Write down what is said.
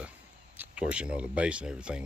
Of course, you know, the base and everything.